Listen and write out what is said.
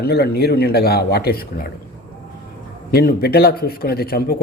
కన్నుల నీరు నిండగా వాటేసుకున్నాడు. నిన్ను బిడ్డలా చూసుకున్నది.